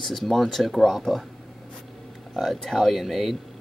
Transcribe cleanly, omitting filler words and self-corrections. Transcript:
This is Montegrappa, Italian made.